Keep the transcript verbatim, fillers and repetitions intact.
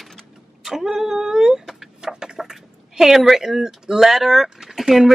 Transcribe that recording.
Mm. Handwritten letter, handwritten.